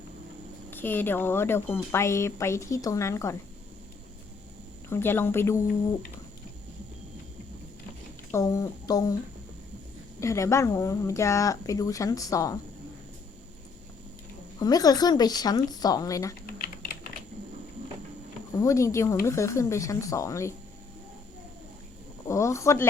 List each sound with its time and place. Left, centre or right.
0.7 s speech: centre
4.9 s speech: centre
8.3 s speech: centre
10.2 s speech: centre
14.6 s speech: centre
16.5 s typing: left
18.6 s speech: centre
22.3 s speech: centre